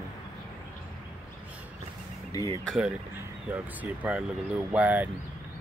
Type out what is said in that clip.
I did cut it. Y'all can see it probably look a little wide and